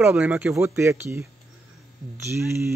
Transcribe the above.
Problema que eu vou ter aqui de